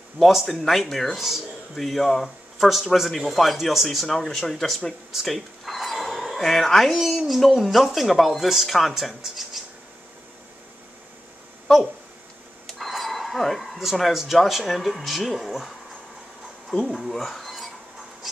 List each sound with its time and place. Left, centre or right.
0.2 s speech: centre
11.6 s a sound: centre
12.6 s speech: centre
17.0 s speech: centre